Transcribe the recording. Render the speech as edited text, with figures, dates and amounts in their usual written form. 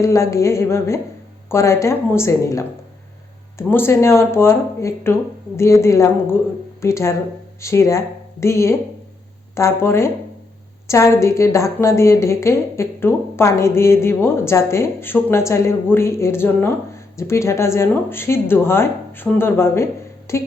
লাগিয়ে এভাবে কড়াইটা মুছে নিলাম। তো মুছে নেওয়ার পর একটু দিয়ে দিলাম পিঠার শিরা দিয়ে, তারপরে চারদিকে ঢাকনা দিয়ে ঢেকে একটু পানি দিয়ে দিব, যাতে শুকনা চালের গুঁড়ি এর জন্য যে পিঠাটা যেন সিদ্ধ হয় সুন্দরভাবে। ঠিক।